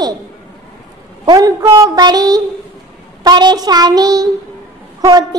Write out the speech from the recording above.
उनको बड़ी परेशानी होती।